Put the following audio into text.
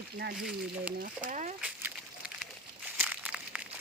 นาทีเลยนะคะ